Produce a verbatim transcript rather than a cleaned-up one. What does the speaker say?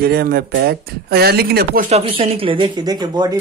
में पैक यार, लेकिन पोस्ट ऑफिस से निकले, देखिए देखिए बॉडी।